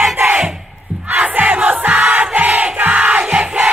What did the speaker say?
Hacemos arte callejero.